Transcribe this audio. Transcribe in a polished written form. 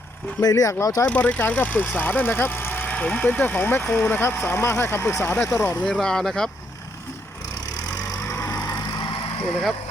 ไม่เรียกเราใช้บริการก็ปรึกษาได้นะครับ ผมเป็นเจ้าของแมคโครนะครับ สามารถให้คำปรึกษาได้ตลอดเวลานะครับ นี่นะครับ